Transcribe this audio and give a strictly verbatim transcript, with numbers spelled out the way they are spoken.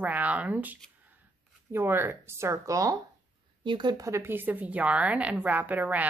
Around your circle. You could put a piece of yarn and wrap it around.